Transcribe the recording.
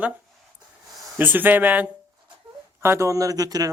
Yusuf Eymen. Hadi onları götürelim.